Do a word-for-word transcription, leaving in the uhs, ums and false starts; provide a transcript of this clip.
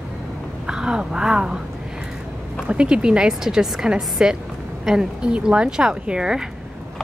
Oh, wow. I think it'd be nice to just kind of sit and eat lunch out here.